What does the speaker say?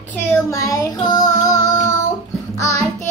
To my home. I